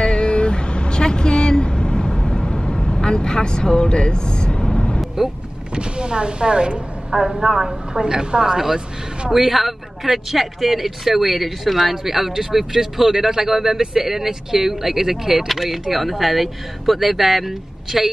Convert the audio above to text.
So check in and pass holders. Oh. P&O Ferry 0925. No, that's not us. We have kind of checked in. It's so weird. It just reminds me. We've just pulled in. I was like, oh, I remember sitting in this queue like as a kid waiting to get on the ferry. But they've changed.